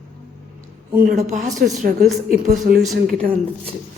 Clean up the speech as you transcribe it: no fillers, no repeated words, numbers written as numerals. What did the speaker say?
உங்களோட past struggles இப்போ solution கிட்ட வந்துச்சு.